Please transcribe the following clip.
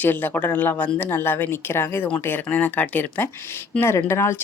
செடியில் கூட நல்லா வந்து நல்லாவே நிற்கிறாங்க. இது உங்கள்கிட்ட ஏற்கனவே நான் காட்டியிருப்பேன். இன்னும் 2 நாள்.